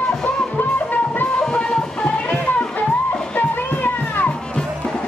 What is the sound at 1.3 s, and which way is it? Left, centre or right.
Music, centre.